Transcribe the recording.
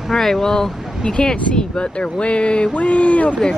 You can't see, but they're way, way over there.